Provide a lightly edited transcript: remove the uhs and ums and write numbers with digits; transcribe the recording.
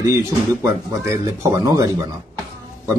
ဒ်ယဆိကမိၣ်ဒ်ပှၤတလဲၤဖီၣ်ဘၣ်နီတဂၤဒံးဘၣ်နီၤ. ပှၤ